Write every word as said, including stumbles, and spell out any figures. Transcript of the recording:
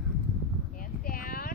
Hands down.